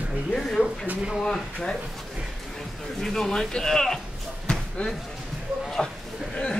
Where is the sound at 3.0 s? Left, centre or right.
Centre.